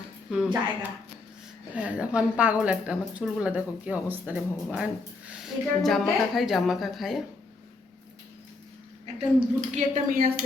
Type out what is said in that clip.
জায়গা। হ্যাঁ দেখো আমি পাগল একটা, আমার চুলগুলো দেখো কি অবস্থা রে ভগবান। জামাকা খাই, জামাকা খাই। একটা ভুটকি একটা মেয়ে আছে।